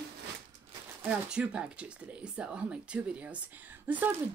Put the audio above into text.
I got two packages today, so I'll make two videos. Let's start with